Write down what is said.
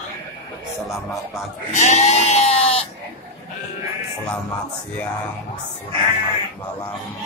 Selamat pagi, selamat siang, selamat malam.